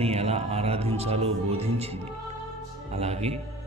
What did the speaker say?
ఎలా ఆరాధించాలో బోధించింది. అలాగే.